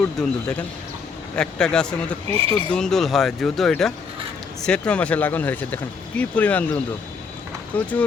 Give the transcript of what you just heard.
দুন্দুল দেখেন, একটা গাছের মধ্যে কত দুন্দুল হয়। যদিও এটা সেপ্টেম্বর মাসে লাগানো হয়েছে, দেখেন কি পরিমাণ দুন্দুল, প্রচুর।